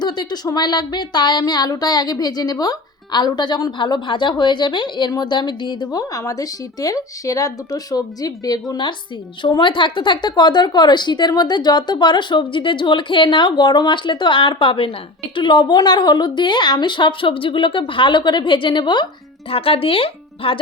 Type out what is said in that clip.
হতে একটু সময় লাগবে, তাই আমি আলুটাই আগে ভেজে নেব। আলুটা যখন ভালো ভাজা হয়ে যাবে এর মধ্যে আমি দিয়ে দেবো আমাদের শীতের সেরা দুটো সবজি, বেগুন আর সিম। সময় থাকতে থাকতে কদর করো, শীতের মধ্যে যত পারো সবজিতে ঝোল খেয়ে নাও, গরম আসলে তো আর পাবে না। একটু লবণ আর হলুদ দিয়ে আমি সব সবজিগুলোকে ভালো করে ভেজে নেব ঢাকা দিয়ে। ভাজা।